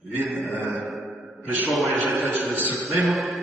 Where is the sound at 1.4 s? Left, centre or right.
Right.